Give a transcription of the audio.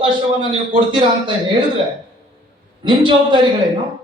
ಅವಕಾಶವನ್ನ ನೀವು ಕೊಡ್ತೀರಾ ಅಂತ ಹೇಳಿದ್ರೆ ನಿಮ್ ಜವಾಬ್ದಾರಿಗಳೇನು?